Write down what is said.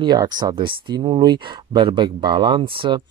Axa destinului, Berbec balanță.